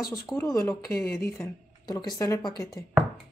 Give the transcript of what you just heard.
Más oscuro de lo que dicen, de lo que está en el paquete.